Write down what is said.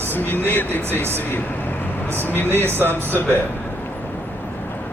Змінити цей світ, зміни сам себе.